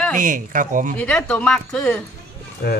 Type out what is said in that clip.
นี่ครับผม นี่เด้อตัวมักคือ เออ